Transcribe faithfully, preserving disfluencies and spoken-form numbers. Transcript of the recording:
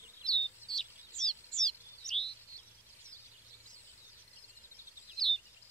(no speech)